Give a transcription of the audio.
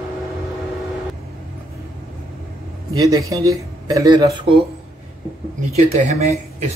ये देखें जी, पहले रस को नीचे तह में इस